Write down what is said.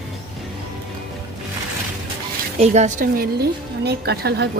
এই গাছটা মেনলি অনেক কাঁঠাল হয়।